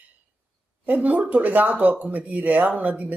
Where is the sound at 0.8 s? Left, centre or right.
Right.